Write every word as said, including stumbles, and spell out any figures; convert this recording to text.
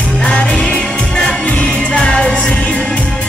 Dat ik dat niet wou zien.